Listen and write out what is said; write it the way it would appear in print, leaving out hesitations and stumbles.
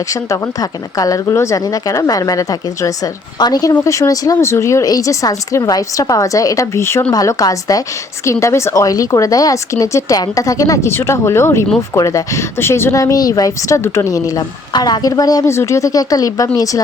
তখন থাকে না। কালারগুলোও জানি না কেন ম্যারম্যারে থাকে ড্রেসের। অনেকের মুখে শুনেছিলাম জুডিওর এই যে সানস্ক্রিন ওয়াইপসটা পাওয়া যায়, এটা ভীষণ ভালো কাজ দেয়, স্কিনটা বেশ অয়েলি করে দেয় আর স্কিনের যে ট্যানটা থাকে না কিছুটা হলেও রিমুভ করে দেয়। তো সেই জন্য আমি এই ওয়াইপসটা দুটো নিয়ে নিলাম। আর আগের বারে আমি জুডিও থেকে একটা লিপ বাম নিয়েছিলাম।